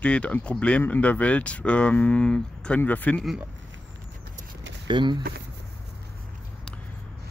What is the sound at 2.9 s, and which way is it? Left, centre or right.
Speech, left.